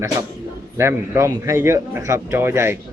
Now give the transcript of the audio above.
นะครับแรม ROM ให้เยอะนะครับ จอใหญ่